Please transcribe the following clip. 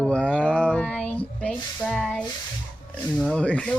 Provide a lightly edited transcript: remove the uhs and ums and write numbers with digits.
Wow. Siomai, French fries, Wow.